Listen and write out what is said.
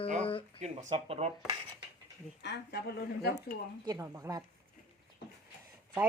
เอากินบักสับปะรด อ่ะ สับปะรดถึงเจ้าสวง กินหอดบักนัด ใส่